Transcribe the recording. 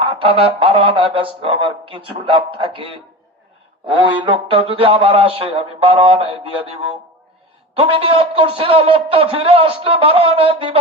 8 আনা 12 আনায় বেচলে আমার কিছু লাভ থাকে। ওই লোকটা যদি আবার আসে আমি 12 আনায় দিয়ে দিব। তুমি নিয়ত করছিলে লোকটা ফিরে আসলে 12 আনায় দিবা।